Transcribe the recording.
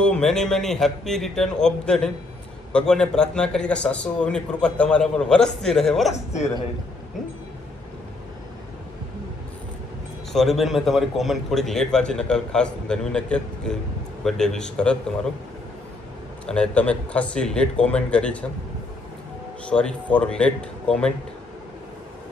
Many many happy return of the day. ભગવાનને પ્રાર્થના કરીએ કે સાસુ વહુની કૃપા તમારા પર વરસતી રહે, વરસતી રહે. સોરી બેન, મેં તમારી કોમેન્ટ થોડીક લેટ વાંચી, નકર ખાસ ધનવીને કે બર્થડે વિશ કરત તમારો, અને તમે ખાસી લેટ કોમેન્ટ કરી છે. Sorry for late comment.